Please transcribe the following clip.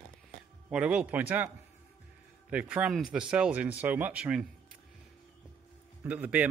What I will point out, they've crammed the cells in so much, I mean, that the